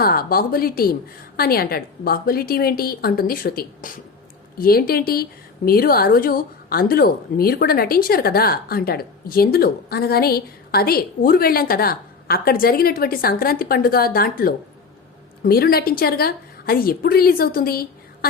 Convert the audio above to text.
Baahubali team అని అంటాడు. Baahubali team ఏంటి అంటుంది శృతి. ఏంటేంటి మీరు ఆ రోజు అందులో మీరు కూడా నటించారు కదా అంటాడు. ఎందులో అనగానే అదే ఊరు వెళ్ళాం కదా, అక్కడ జరిగినటువంటి సంక్రాంతి పండుగ దాంట్లో మీరు నటించారుగా, అది ఎప్పుడు రిలీజ్ అవుతుంది?